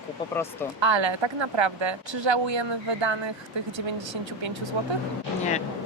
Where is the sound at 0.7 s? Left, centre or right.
Right.